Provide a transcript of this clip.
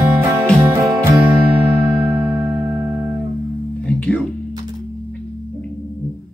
Thank you.